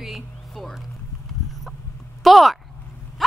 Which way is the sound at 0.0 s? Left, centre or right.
Centre.